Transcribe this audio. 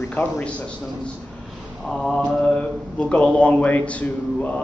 Recovery systems will go a long way to